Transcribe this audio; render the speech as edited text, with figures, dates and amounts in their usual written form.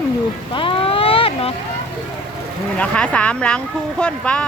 อยู่ป้าดเนาะ นี่นะคะสามหลังคู่คนป้า